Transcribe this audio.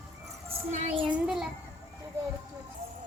நான் எந்தில் இதை எடுத்து.